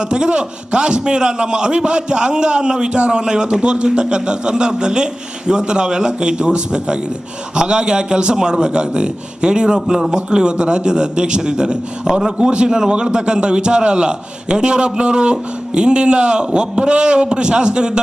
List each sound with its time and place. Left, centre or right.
0.1 s a man's voice: right